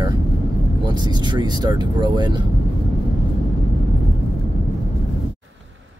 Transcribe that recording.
Once these trees start to grow in.